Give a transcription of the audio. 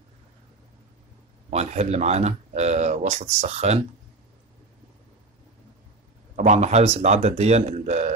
وهنحل معانا وصلة السخان. طبعا المحابس اللي عدت دي.